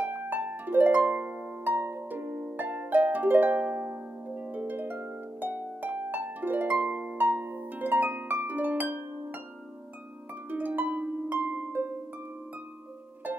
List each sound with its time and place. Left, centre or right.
0.0 s harp: right
10.5 s harp: right